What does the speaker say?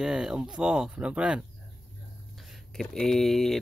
Yeah, M4, friend. Keep it.